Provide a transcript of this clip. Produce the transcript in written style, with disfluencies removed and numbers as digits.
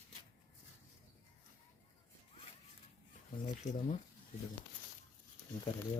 ఉన్నాయి చూడమ్మా, ఇదిగో ఇంకా రెడీ.